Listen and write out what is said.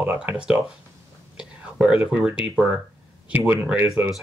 All that kind of stuff. Whereas if we were deeper, he wouldn't raise those.